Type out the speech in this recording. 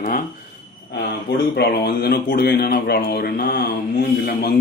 பொடுகு ப்ராப்ளம் வந்ததுன்னா கூடவே என்னென்ன ப்ராப்ளம் வரும்னா மூஞ்சில்.